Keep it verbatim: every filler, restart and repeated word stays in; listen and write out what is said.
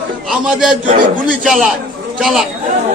আমাদের যদি গুলি চালায় চালাক।